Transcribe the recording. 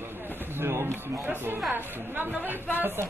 Jo, musím si to. Prosím vás, mám nový pas.